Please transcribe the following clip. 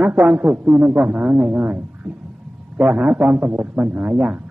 ความสุขที่มันก็หาง่ายๆ แต่หาความสงบมันหายาก